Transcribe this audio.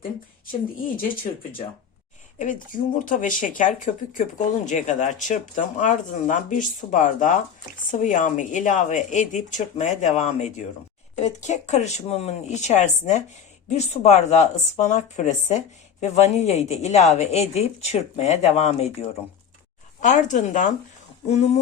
Şimdi iyice çırpacağım. Evet, yumurta ve şeker köpük köpük oluncaya kadar çırptım. Ardından bir su bardağı sıvı yağımı ilave edip çırpmaya devam ediyorum. Evet, kek karışımımın içerisine bir su bardağı ıspanak püresi ve vanilyayı da ilave edip çırpmaya devam ediyorum. Ardından unumu